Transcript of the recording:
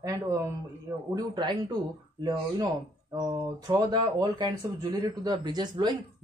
And would you trying to throw the all kinds of jewelry to the breezes blowing?